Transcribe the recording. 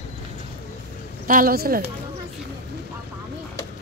ตาโลเท่าไหร่